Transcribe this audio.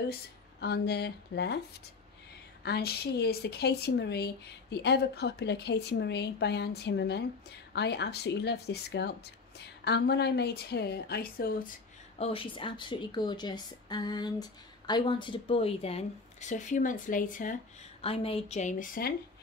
On the left, and she is the Katie Marie, the ever popular Katie Marie by Ann Timmerman. I absolutely love this sculpt, and when I made her I thought, oh, she's absolutely gorgeous, and I wanted a boy then. So a few months later I made Jameson.